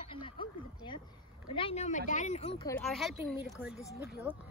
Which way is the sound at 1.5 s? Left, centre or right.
Left.